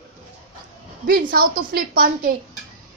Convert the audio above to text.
Beans, how to flip pancake.